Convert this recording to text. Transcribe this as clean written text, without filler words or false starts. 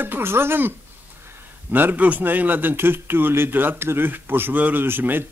Nærbuxunum. Nærbuxnaenglarnir 20 litu allir upp og svöruðu sem einn.